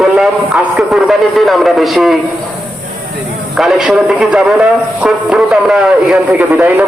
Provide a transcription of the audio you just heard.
করলাম। আজকে কুরবানির দিন, আমরা বেশি কালেকশনের দিকে যাব না, খুব দ্রুত আমরা এখান থেকে বিদায় নেব।